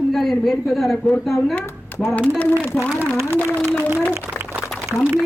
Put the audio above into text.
నేను వేదిక ద్వారా కోరుతా ఉన్నా. వారందరూ కూడా చాలా ఆందోళనలో ఉన్నారు. కంప్లీట్.